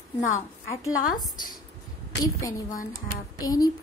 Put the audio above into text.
Now at last, if anyone have any